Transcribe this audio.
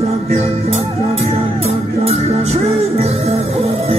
Three.